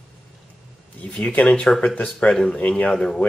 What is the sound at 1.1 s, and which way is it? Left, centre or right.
Speech, left.